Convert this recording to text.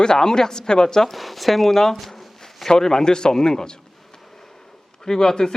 여기서 아무리 학습해봤자 세모나 별을 만들 수 없는 거죠. 그리고 하여튼.